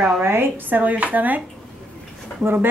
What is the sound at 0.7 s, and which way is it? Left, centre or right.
Speech, right.